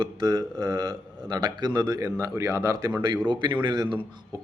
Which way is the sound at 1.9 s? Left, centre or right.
Right.